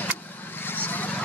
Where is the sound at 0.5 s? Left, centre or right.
Left.